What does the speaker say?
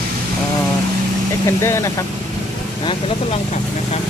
Xpander นะครับ นะเป็นรถทดลองขับนะครับ